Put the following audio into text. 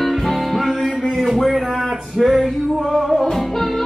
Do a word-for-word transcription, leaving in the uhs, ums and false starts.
Believe me when I tell you all.